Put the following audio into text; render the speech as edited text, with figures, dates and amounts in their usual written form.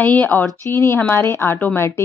और चीनी हमारे ऑटोमेटिक।